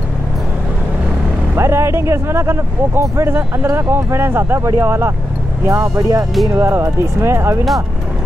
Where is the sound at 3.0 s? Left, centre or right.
Right.